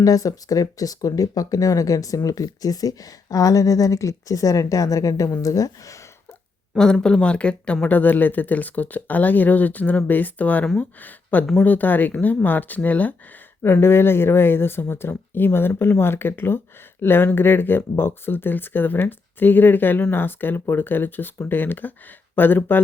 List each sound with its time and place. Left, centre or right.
0.0 s speech: left
7.0 s speech: centre
13.6 s speech: left